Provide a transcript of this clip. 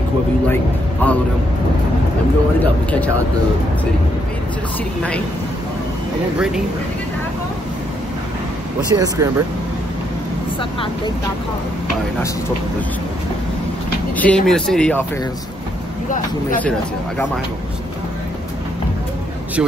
Whoever you like, follow them. And we gonna run it up. We catch y'all at the city. Made it to the city, man. And then Brittany. What's your Instagram, bro? Suckmydick.com. Alright, now she's talking business. She ain't mean to say to y'all fans. She ain't mean to say that to y'all. I got my headphones. She